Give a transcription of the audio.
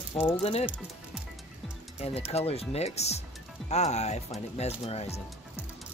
Folding it and the colors mix, I find it mesmerizing.